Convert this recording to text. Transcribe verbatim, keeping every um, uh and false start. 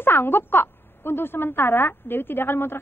Sanggup kok. Untuk sementara, Dewi tidak akan mengontrak.